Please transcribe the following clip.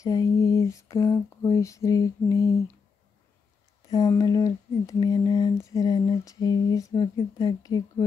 चाहिए, इसका कोई शरीक नहीं। तहम्मुल और इत्मीनान से रहना चाहिए इस वक्त तक कि कोई।